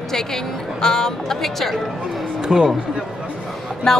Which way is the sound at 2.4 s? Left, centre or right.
Right.